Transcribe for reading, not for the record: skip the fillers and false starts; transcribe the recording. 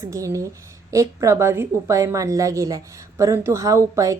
घेणे एक प्रभावी उपाय मानला गेला आहे. परंतु हा उपाय.